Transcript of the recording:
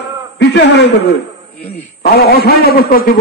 দিশে হারিয়ে যাবে, তারা অসহায় অবস্থা।